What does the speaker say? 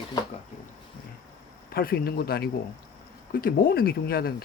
있습니까? 팔 수 있는 것도 아니고 그렇게 모으는 게 중요하다는.